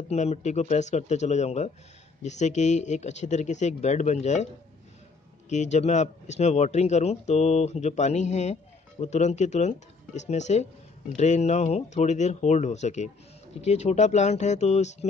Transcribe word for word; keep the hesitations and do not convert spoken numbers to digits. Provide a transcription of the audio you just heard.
मैं मिट्टी को प्रेस करते चला जाऊंगा, जिससे कि एक अच्छे तरीके से एक बेड बन जाए कि जब मैं आप इसमें वाटरिंग करूं तो जो पानी है वो तुरंत के तुरंत इसमें से ड्रेन ना हो, थोड़ी देर होल्ड हो सके। क्योंकि ये छोटा प्लांट है तो इसमें।